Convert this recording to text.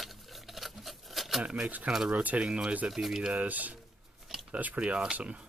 And it makes kind of the rotating noise that BB does. That's pretty awesome.